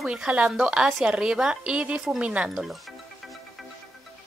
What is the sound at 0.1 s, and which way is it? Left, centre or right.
Speech, centre.